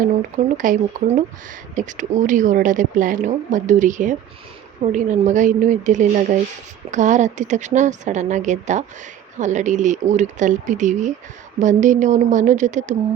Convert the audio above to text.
ನೋಡಿಕೊಂಡು ಕೈ ಮುಕ್ಕೊಂಡು ನೆಕ್ಸ್ಟ್ ಊರಿಗೆ ಹೊರಡೋದೇ ಪ್ಲ್ಯಾನು, ಮದ್ದೂರಿಗೆ. ನೋಡಿ, ನನ್ನ ಮಗ ಇನ್ನೂ ಎದ್ದಿರಲಿಲ್ಲ ಗೈಸ್. ಕಾರ್ ಹತ್ತಿದ ತಕ್ಷಣ ಸಡನ್ನಾಗಿ ಎದ್ದ. ಆಲ್ರೆಡಿ ಇಲ್ಲಿ ಊರಿಗೆ ತಲುಪಿದ್ದೀವಿ. ಬಂದು ಇನ್ನು ಅವನು ಮನು ಜೊತೆ ತುಂಬ.